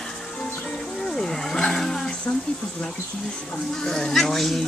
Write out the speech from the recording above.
Some people's legacies are Annoying.